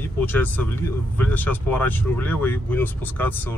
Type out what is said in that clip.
И получается, сейчас поворачиваем влево и будем спускаться.